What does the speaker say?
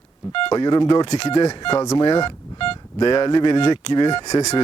Ayarım 4-2'de kazmaya değerli verecek gibi ses.